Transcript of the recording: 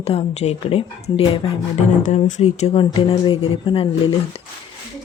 होतं आमच्या इकडे DIYमध्ये. नंतर आम्ही फ्रीजचे कंटेनर वगैरे पण आणलेले होते.